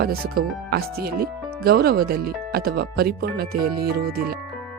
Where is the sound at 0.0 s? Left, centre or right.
Right.